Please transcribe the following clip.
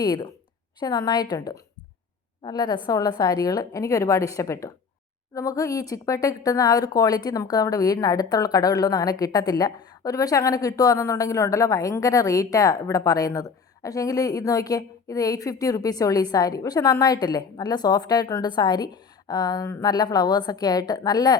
ചെയ്തു. പക്ഷേ നന്നായിട്ടുണ്ട്. നല്ല രസമുള്ള സാരികൾ എനിക്ക് ഒരുപാട് ഇഷ്ടപ്പെട്ടു. നമുക്ക് ഈ ചിക്പേട്ട കിട്ടുന്ന ആ ഒരു ക്വാളിറ്റി നമുക്ക് നമ്മുടെ വീടിനടുത്തുള്ള കടകളിലൊന്നും അങ്ങനെ കിട്ടത്തില്ല. ഒരു പക്ഷേ അങ്ങനെ കിട്ടുകയാണെന്നുണ്ടെങ്കിലുണ്ടല്ലോ ഭയങ്കര റേറ്റാണ് ഇവിടെ പറയുന്നത്. പക്ഷേങ്കിൽ ഇത് നോക്കിയേ, ഇത് 850 റുപ്പീസേ ഉള്ളൂ ഈ സാരി. പക്ഷേ നന്നായിട്ടില്ലേ, നല്ല സോഫ്റ്റായിട്ടുണ്ട് സാരി. നല്ല ഫ്ലവേഴ്സൊക്കെ ആയിട്ട് നല്ല.